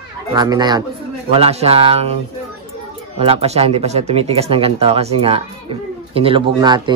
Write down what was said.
Marami na yon. Wala pa siya, hindi pa siya tumitigas ng ganito kasi nga inilubog natin.